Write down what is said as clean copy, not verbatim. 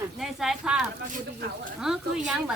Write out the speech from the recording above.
ในสายค่า เออ คือหยังบัด